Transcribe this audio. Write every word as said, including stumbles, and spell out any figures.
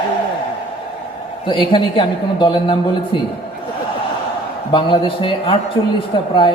তো এখানে কি আমি কোনো দলের নাম বলেছি? বাংলাদেশে আটচল্লিশটা প্রায়।